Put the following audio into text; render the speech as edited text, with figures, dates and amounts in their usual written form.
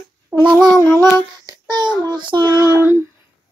La la la la la.